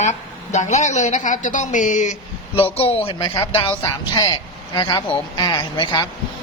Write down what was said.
ครับอย่างแรกเลยนะครับ จะต้องมีโลโก้เห็นไหมครับ ดาวสามแฉกนะครับผมเห็นไหมครับ